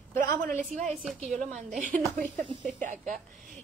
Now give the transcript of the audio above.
Pero, bueno, les iba a decir que yo lo mandé en noviembre acá.